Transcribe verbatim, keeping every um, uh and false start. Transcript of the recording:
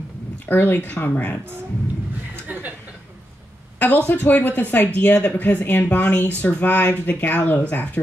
Early comrades. I've also toyed with this idea that because Anne Bonny survived the gallows after